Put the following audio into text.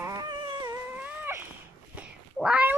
Lila.